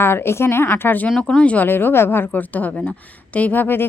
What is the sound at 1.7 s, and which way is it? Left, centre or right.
A woman's voice, left.